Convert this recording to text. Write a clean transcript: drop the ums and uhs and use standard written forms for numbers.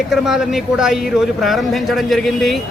కార్యక్రమాలన్నీ కూడా ఈ రోజు ప్రారంభించడం జరిగింది.